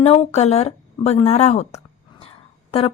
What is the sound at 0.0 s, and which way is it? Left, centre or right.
A woman's voice, left.